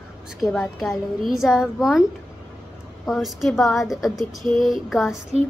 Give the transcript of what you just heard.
उसके बाद calories I have burned, और उसके बाद दिखे गास्टली।